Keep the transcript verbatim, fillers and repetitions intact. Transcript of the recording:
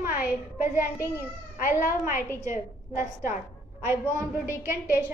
My presenting I love my teacher. Let's start. I want to decantation.